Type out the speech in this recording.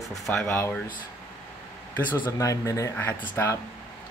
For 5 hours. This was a 9-minute. I had to stop.